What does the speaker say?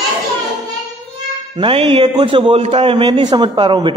नहीं, ये कुछ बोलता है, मैं नहीं समझ पा रहा हूँ बेटा।